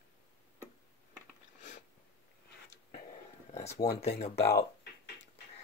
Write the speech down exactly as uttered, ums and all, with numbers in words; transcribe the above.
That's one thing about.